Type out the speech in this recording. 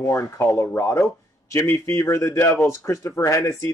Warren, Colorado. Jimmy Fever, the Devils. Christopher Hennessy,